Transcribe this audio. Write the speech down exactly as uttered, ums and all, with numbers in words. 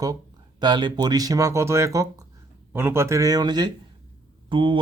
তাহলে পরিসীমা কত একক অনুপাতের এই অনুযায়ী? টু।